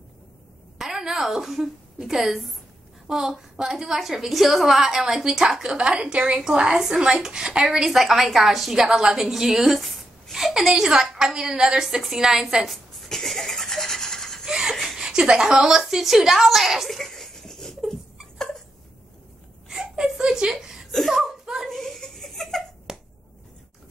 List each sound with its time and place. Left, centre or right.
0.7 s a woman's voice: centre
9.8 s a woman's voice: centre
12.6 s a sound: centre
14.5 s a sound: centre
15.0 s a woman's voice: centre
19.7 s whimper: centre
21.1 s a sound: centre
21.6 s giggle: centre
22.9 s finger snapping: centre